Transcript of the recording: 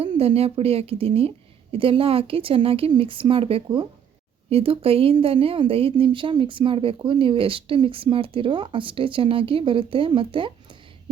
ಧನಿಯಾ ಪುಡಿ ಹಾಕಿದ್ದೀನಿ. ಇದೆಲ್ಲ ಹಾಕಿ ಚೆನ್ನಾಗಿ ಮಿಕ್ಸ್ ಮಾಡಬೇಕು. ಇದು ಕೈಯಿಂದನೇ ಒಂದು 5 ನಿಮಿಷ ಮಿಕ್ಸ್ ಮಾಡಬೇಕು. ನೀವು ಎಷ್ಟು ಮಿಕ್ಸ್ ಮಾಡ್ತೀರೋ ಅಷ್ಟೇ ಚೆನ್ನಾಗಿ ಬರುತ್ತೆ. ಮತ್ತು.